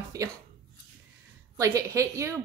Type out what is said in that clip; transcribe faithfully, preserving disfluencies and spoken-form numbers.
Feel. Like it hit you,